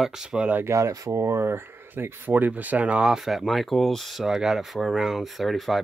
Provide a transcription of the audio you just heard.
But I got it for, I think, 40% off at Michael's, so I got it for around 35.